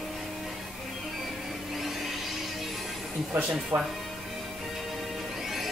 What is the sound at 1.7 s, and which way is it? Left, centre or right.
Vacuum cleaner, centre.